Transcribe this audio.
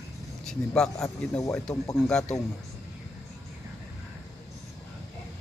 Sinibak at ginawa itong panggatong.